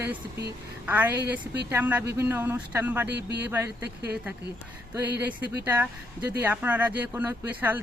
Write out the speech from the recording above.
Recipe. আর এই রেসিপিটা আমরা বিভিন্ন অনুষ্ঠান বাড়ি, বিয়ে বাড়িতে খেয়ে থাকি। তো এই রেসিপিটা যদি আপনারা যে কোনো স্পেশাল